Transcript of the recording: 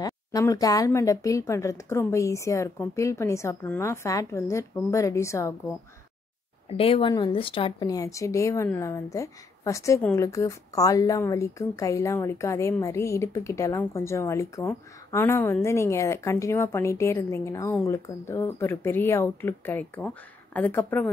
நம்மளுக்கு ஆல்மண்டை பீல் பண்ணுறதுக்கு ரொம்ப ஈஸியாக இருக்கும். பீல் பண்ணி சாப்பிட்டோம்னா ஃபேட் வந்து ரொம்ப ரெடியூஸ் ஆகும். டே 1 வந்து ஸ்டார்ட் பண்ணியாச்சு. டே 1ல் வந்து ஃபஸ்ட்டு உங்களுக்கு கால்லாம் வலிக்கும், கையெல்லாம் வலிக்கும், அதே மாதிரி இடுப்பு கிட்டலாம் கொஞ்சம் வலிக்கும். ஆனால் வந்து நீங்கள் கண்டினியூவாக பண்ணிகிட்டே இருந்தீங்கன்னா உங்களுக்கு வந்து ஒரு பெரிய அவுட்லுக் கிடைக்கும். அதுக்கப்புறம்.